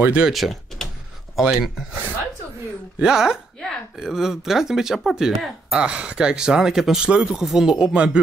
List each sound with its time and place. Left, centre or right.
0.0 s speech: centre
0.3 s speech: centre
3.0 s speech: centre